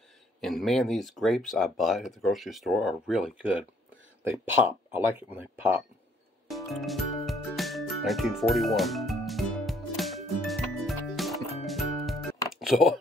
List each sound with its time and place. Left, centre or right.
0.4 s speech: centre
6.5 s music: centre
12.5 s a sound: centre